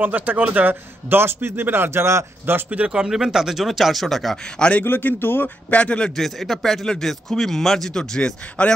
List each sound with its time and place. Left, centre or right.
0.0 s speech: right
0.7 s speech: right
2.9 s speech: centre
4.6 s speech: left
4.8 s speech: left
5.7 s speech: left
6.1 s speech: centre
8.0 s speech: left